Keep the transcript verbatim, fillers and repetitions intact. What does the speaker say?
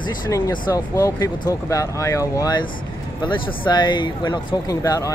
Positioning yourself well. People talk about I O Is, but let's just say we're not talking about